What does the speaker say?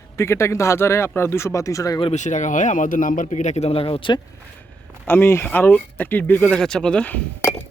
পিকেটটা কিন্তু হাজারে আপনার 200 বা 300 টাকা করে বেশি রাখা হয়। আমাদের নাম্বার পিকেট একই দাম রাখা হচ্ছে। আমি আরও একটি ইট বের করে দেখাচ্ছি আপনাদের।